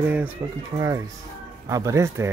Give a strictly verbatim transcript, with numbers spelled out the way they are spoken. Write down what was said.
Ass fucking price. Oh, but it's that.